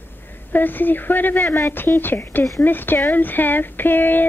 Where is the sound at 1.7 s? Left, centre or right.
Left.